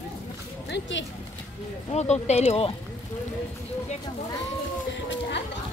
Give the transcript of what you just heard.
Ô, tao tê liệu.